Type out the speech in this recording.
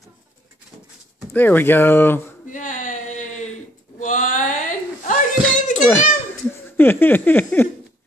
There we go. Yay. One. Oh, you didn't even count!